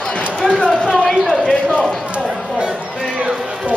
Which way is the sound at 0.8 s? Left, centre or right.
Centre.